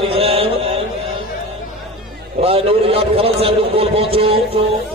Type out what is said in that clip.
رائے نور یاد کھرل صاحب کول پہنچو۔